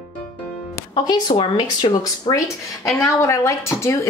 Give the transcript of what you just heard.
Okay, so our mixture looks great. And now what I like to do